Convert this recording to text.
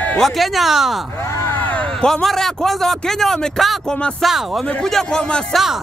Wakenya kwa mara ya kwanza Wakenya wamekaa kwa masaa, wamekuja kwa masaa.